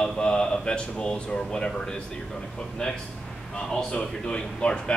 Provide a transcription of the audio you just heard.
of vegetables or whatever it is that you're going to cook next. Also, if you're doing large